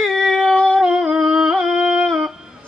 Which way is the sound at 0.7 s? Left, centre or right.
Centre.